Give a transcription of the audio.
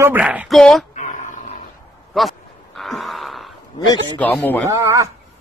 Dobre. Ko? Mikskaan moment.